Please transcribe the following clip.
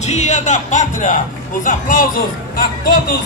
Dia da Pátria. Os aplausos a todos.